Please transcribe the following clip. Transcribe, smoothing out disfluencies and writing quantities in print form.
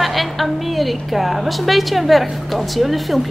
En Amerika. Het was een beetje een werkvakantie. We hebben een filmpje.